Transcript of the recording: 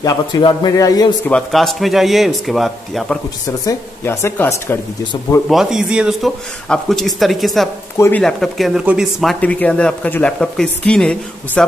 यहाँ पर three dot में जाइए, उसके बाद कास्ट में जाइए, उसके बाद यहाँ पर कुछ इस तरह से यहाँ से कास्ट कर दीजिए। सो बहुत ईजी है दोस्तों। आप कुछ इस तरीके से आप कोई भी लैपटॉप के अंदर, कोई भी स्मार्ट टीवी के अंदर आपका जो लैपटॉप का स्क्रीन है उसे आप